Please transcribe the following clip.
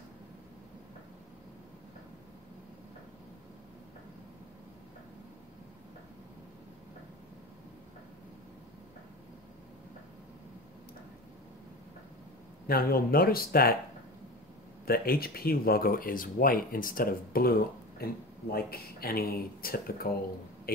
Now you'll notice that the HP logo is white instead of blue, and like any typical